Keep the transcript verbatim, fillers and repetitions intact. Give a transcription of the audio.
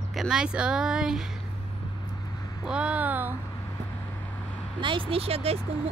Ka-nice oy. Wow. Nice ni siya, guys, kung.